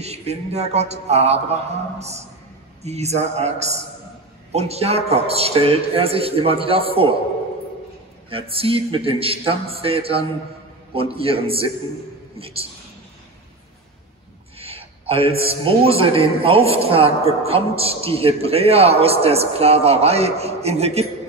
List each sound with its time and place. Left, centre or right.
0.0 s a man's voice: right
8.3 s a man's voice: right
14.6 s a man's voice: right